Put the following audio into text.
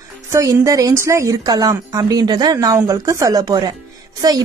So இந்த ரேஞ்சில் இருக்கலாம் அப்படின்றத நான் உங்களுக்கு சொல்ல போறேன். ஸோ.